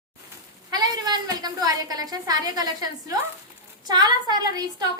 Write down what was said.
Hello everyone, welcome to Arya Collections. Arya Collections లో చాలా సార్లు రీస్టాక్.